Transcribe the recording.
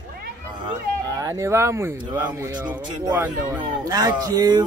Ah, nevamwe. Nevamwe, tinokutenda. Wanda wanda. Najeff.